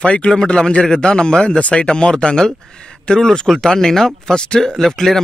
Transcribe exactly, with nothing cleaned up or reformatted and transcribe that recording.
Five kilometre அமைஞ்சிருக்கிறது தான் நம்ம இந்த சைட் அம்மாவூர்தாங்கல். Tiruvallur school தாண்டினீங்கன்னா first லெஃப்ட்லேயே.